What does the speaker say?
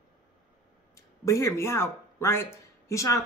But hear me out, right? He's trying to